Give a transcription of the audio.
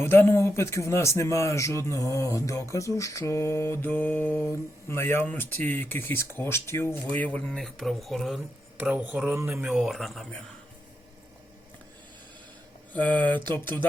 В даному випадку в нас немає жодного доказу щодо наявності якихось коштів, виявлених правоохоронними органами. Тобто в